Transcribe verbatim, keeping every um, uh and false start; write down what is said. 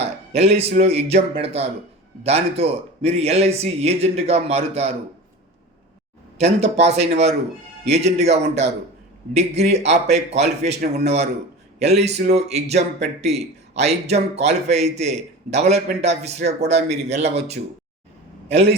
ఎల్ఐసిలో exam పెడతారు. దానితో మీరు ఎల్ఐసి ఏజెంట్గా మారుతారు. టెన్త్ పాస్ అయిన వారు ఏజెంట్గా ఉంటారు. డిగ్రీ ఆపై క్వాలిఫికేషన్ ఉన్నవారు ఎల్ఐసిలో ఎగ్జామ్ పెట్టి ఆ ఎగ్జామ్ క్వాలిఫై అయితే డెవలప్మెంట్ ఆఫీసర్గా కూడా మీరు వెళ్ళవచ్చు. ఎల్ఐసి.